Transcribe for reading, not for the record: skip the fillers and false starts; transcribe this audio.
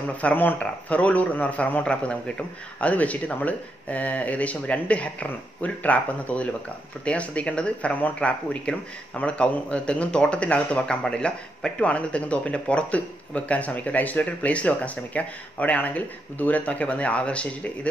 നമ്മൾ pheromone trap, ഫെറോലൂർ എന്ന pheromone trap നമുക്ക് കിട്ടും. അത് വെച്ചിട്ട് നമ്മൾ ഏകദേശം 2 ഹെക്ടറിന് ഒരു ട്രാപ്പ് എന്ന തോതിൽ വെക്കുക. പ്രത്യേകം ശ്രദ്ധിക്കേണ്ടത്, ഫെറമോൺ ട്രാപ്പ് ഒരിക്കലും നമ്മൾ തെങ്ങും തോട്ടത്തിൻ്റെ അകത്ത് വെക്കാൻ പാടില്ല. പറ്റുവാണെങ്കിൽ തെങ്ങും തോപ്പിൻ്റെ പുറത്ത് വെക്കാൻ ശ്രമിക്കുക, ഒരു ഐസൊലേറ്റഡ് പ്ലേസിൽ വെക്കാൻ ശ്രമിക്കുക. അവിടെയാണെങ്കിൽ ദൂരത്തൊക്കെ വന്ന് ആകർഷിച്ചിട്ട് ഇത്.